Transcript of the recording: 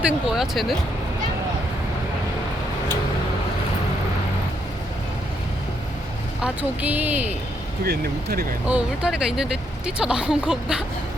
된 거야, 쟤는? 아, 저기 그게 있네, 울타리가 있네. 어, 울타리가 있는데 뛰쳐나온 건가?